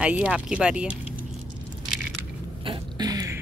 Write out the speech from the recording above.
आइए, आपकी बारी है।